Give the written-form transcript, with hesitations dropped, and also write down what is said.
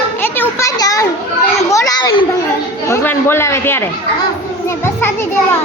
એટલે ઉપર જવાનું, એને બોલાવે ને ભગવાન. ભગવાન બોલાવે ત્યારે. હા, ને પ્રસાદી દેવા.